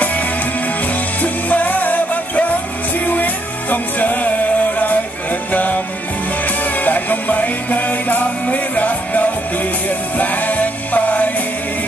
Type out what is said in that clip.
ถึงแม้บางครั้งชีวิตต้องเจออะไรกระหน่ำแต่ก็ไม่เคยทำให้รักเราเปลี่ยนแปลงไป